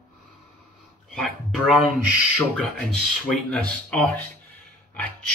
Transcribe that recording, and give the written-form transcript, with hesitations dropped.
Like brown sugar and sweetness. Oh, a